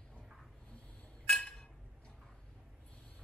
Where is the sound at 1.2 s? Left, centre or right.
Centre.